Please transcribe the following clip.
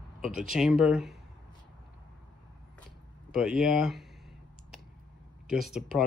of the chamber. But yeah, guess the